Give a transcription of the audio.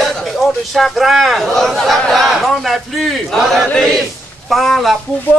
Qui ont du chagrin. N'en est plus. Par la pouvoir.